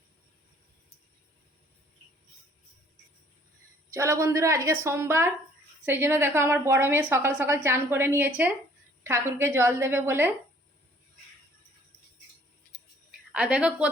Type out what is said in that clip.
চলো বন্ধুরা, আজকে সোমবার, সেই জন্য দেখো আমার বড় মেয়ে সকাল সকাল চান করে নিয়েছে, ঠাকুরকে জল দেবে বলে। আর দেখো।